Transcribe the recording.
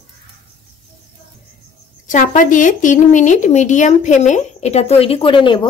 চাপা দিয়ে 3 minute medium ফ্লেমে এটা তৈরি করে নেব।